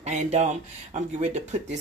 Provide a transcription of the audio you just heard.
And I'm getting ready to put this.